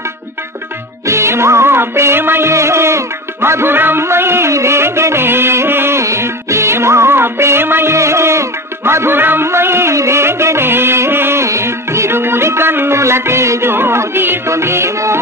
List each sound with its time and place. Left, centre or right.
1.0 s music: right
11.4 s music: right
14.5 s music: right